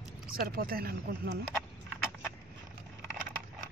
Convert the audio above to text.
సరిపోతాయని అనుకుంటున్నాను.